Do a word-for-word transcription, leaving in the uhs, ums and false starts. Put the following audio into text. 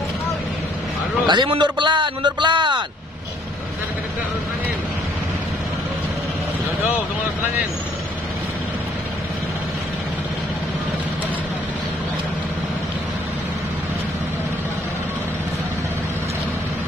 Kasih mundur pelan, mundur pelan. Dekat-dekat, harus tenangin. Jauh-jauh, semua harus tenangin.